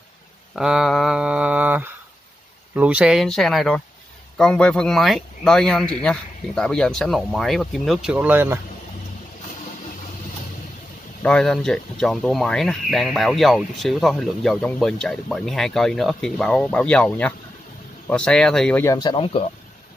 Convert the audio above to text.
Lùi xe trên xe này rồi. Còn về phần máy đây nha anh chị nha. Hiện tại bây giờ em sẽ nổ máy và kim nước chưa có lên nè. Đây anh chị, tròn tua máy nè, đang báo dầu chút xíu thôi, lượng dầu trong bình chạy được 72 cây nữa khi báo dầu nha. Và xe thì bây giờ em sẽ đóng cửa.